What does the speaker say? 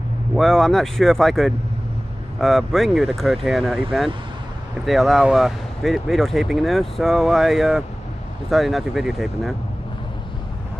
Well, I'm not sure if I could bring you the Curtana event if they allow videotaping in there, so I decided not to videotape in there.